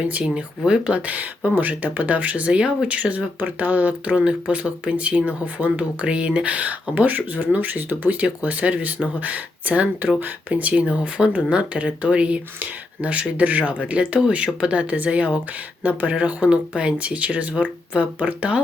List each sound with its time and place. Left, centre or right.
0.0 s speech: right
6.1 s speech: right